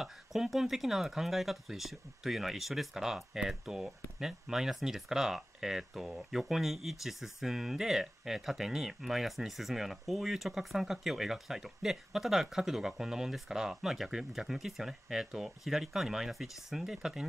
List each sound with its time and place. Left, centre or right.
0.0 s speech: centre